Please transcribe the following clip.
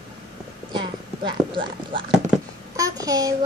Yeah, blah, blah, blah. Okay.